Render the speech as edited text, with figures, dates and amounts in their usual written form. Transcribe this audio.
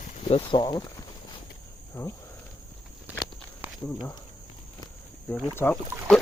เหลือสอง เอา นู่นเนาะ เหลือสอง